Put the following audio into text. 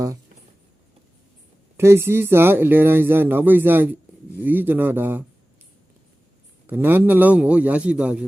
ထိပ်စီးဆိုင်အလဲတိုင်းဆိုင်နောက်ပိတ်ဆိုင်ဒီကျွန်တော်ဒါဂဏန်းနှစ်လုံးကိုရရှိသွားဖြစ်။